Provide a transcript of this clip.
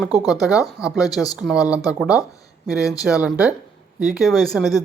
మనకు కొత్తగా అప్లై చేసుకున్న వాళ్ళంతా కూడా మీరు ఏం చేయాలంటే ఈకేవైసీ అనేది.